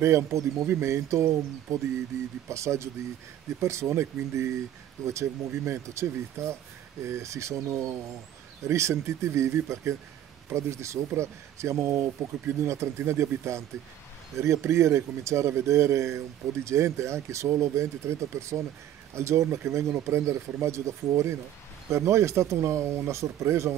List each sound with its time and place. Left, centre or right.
0.0 s speech: right